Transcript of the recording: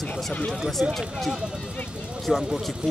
Kwa sababu itatuathiri kiwango kikubwa.